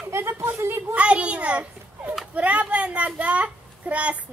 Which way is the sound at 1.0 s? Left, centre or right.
Right.